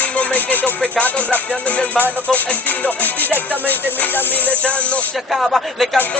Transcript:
Mismo me quedo pegado rapeando, mi hermano, con estilo. Directamente, mira, mi letra no se acaba. Le canto.